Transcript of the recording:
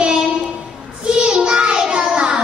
敬爱的老。